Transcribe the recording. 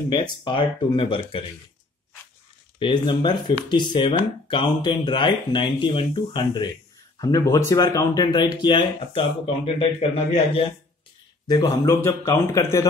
Maths part 2 में work करेंगे। Page number 57, count and write 91 to 100। हमने बहुत सी बार count and right किया है, अब तो आपको count and right करना भी आ गया। देखो हम लोग जब काउंट करते हैं तो